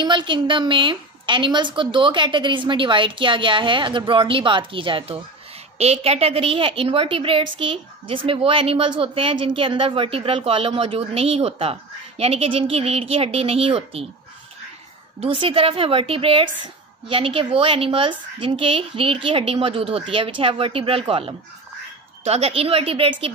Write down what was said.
Animal kingdom में animals को दो कैटेगरीज में डिवाइड किया गया है अगर ब्रॉडली बात की जाए तो। एक कैटेगरी है इनवर्टिब्रेट्स की, जिसमें वो एनिमल्स होते हैं जिनके अंदर वर्टिब्रल कॉलम मौजूद नहीं होता, यानी कि जिनकी रीढ़ की हड्डी नहीं होती। दूसरी तरफ है वर्टिब्रेट्स, यानी कि वो एनिमल्स जिनकी रीढ़ की हड्डी मौजूद होती है, which have vertebral column. तो अगर इनवर्टिब्रेट्स की